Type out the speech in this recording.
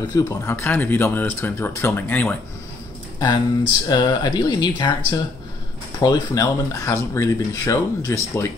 A coupon. How kind of you, Domino's, to interrupt filming. Anyway. And ideally a new character, probably from an element that hasn't really been shown, just like